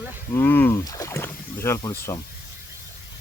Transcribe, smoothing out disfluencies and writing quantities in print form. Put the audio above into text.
বিশাল পরিশ্রম।